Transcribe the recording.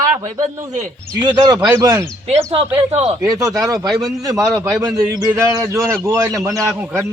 મારા ભાઈબંધ નું છે. ચિયો તારો ભાઈબંધ? પેથો, પેથો. એ તો તારો ભાઈબંધ નથી, મારો ભાઈબંધ. એ બે દાડા જો છે ગોવા, એટલે મને આખું ઘર.